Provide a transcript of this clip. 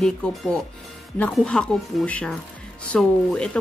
Ko po, nakuha ko po siya. So, ito.